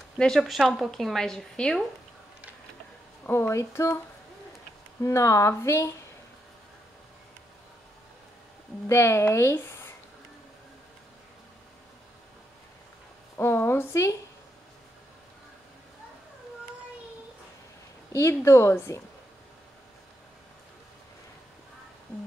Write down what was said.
Deixa eu puxar um pouquinho mais de fio. 8, 9, 10, 11 e 12.